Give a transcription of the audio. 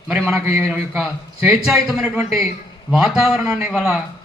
మరి మనకు ఈ యొక్క స్వేచ్ఛాయుతమైనటువంటి వాతావరణాన్ని వాళ్ళ.